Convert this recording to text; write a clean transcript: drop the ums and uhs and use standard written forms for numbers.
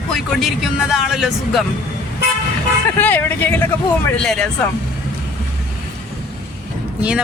പോയിക്കൊണ്ടിരിക്കുന്നതാണല്ലോ സുഖം. എവിടേക്കെങ്കിലൊക്കെ പോകുമ്പോഴല്ലേ രസം. ഇനി.